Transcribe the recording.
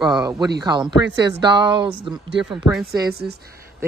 what do you call them? Princess dolls, the different princesses. They